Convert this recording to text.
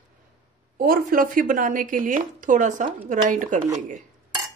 और फ्लफी बनाने के लिए थोड़ा सा ग्राइंड कर लेंगे।